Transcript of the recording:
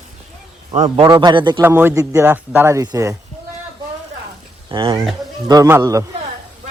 আমার বড় ভাইরা দেখলাম ওই দিক দিয়ে দাঁড়া দিছে, হ্যাঁ দৌড় মারলো।